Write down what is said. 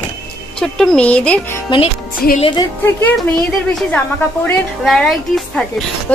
ছোট্ট মেয়েদের, মানে ছেলেদের থেকে মেয়েদের বেশি জামা কাপড়ের ভ্যারাইটিস থাকে। তো।